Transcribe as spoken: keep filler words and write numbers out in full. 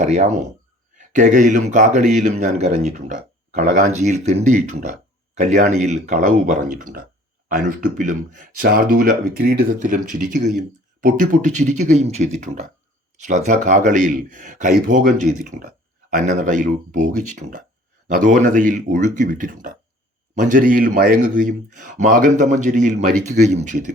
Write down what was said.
അറിയാമോ? കേകയിലും കാകളിയിലും ഞാൻ കരഞ്ഞിട്ടുണ്ട്. കളകാഞ്ചിയിൽ തെണ്ടിയിട്ടുണ്ട്. കല്യാണിയിൽ കളവ് പറഞ്ഞിട്ടുണ്ട്. അനുഷ്ടുപ്പിലും ശാർദൂല വിക്രീഡിതത്തിലും ചിരിക്കുകയും പൊട്ടിപ്പൊട്ടി ചിരിക്കുകയും ചെയ്തിട്ടുണ്ട്. ശ്ലഥ കാകളിയിൽ കൈഭോഗം ചെയ്തിട്ടുണ്ട്. അന്നനടയിൽ ഭോഗിച്ചിട്ടുണ്ട്. നദോന്നതയിൽ ഒഴുക്കി വിട്ടിട്ടുണ്ട്. മഞ്ചരിയിൽ മയങ്ങുകയും മാഗന്ധമഞ്ചരിയിൽ മരിക്കുകയും ചെയ്തിട്ടുണ്ട്.